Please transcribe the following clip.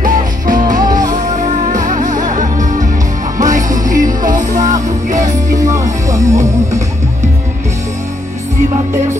Não chora, tá mais do que provado que este nosso amor. E se bater.